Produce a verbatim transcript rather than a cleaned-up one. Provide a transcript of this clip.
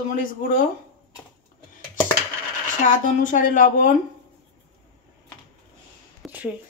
মরিচ গুঁড়ো, স্বাদ অনুসারে লবণ। থ্রি।